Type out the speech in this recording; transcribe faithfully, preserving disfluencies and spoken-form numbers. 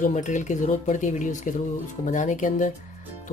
जो मटेरियल की ज़रूरत पड़ती है वीडियोस के थ्रू उसको बनाने के अंदर। तो।